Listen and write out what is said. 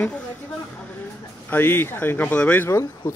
Ahí hay un campo de béisbol.